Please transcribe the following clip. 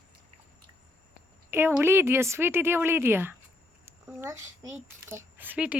ಏ, ಹುಳಿ ಇದೆಯಾ? ಸ್ವೀಟ್ ಇದೆಯಾ, ಹುಳಿ ಇದೆಯಾ? ಸ್ವೀಟ್ ಇದೆ. ಸ್ವೀಟ್.